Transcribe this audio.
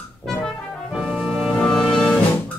(no speech)